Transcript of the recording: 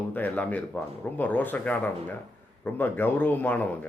தான் எல்லாமே இருப்பாங்க. ரொம்ப ரோஷக்காரவங்க, ரொம்ப கௌரவமானவங்க.